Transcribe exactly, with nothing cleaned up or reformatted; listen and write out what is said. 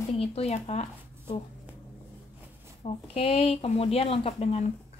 Penting itu ya, Kak. Tuh. Oke, kemudian lengkap dengan.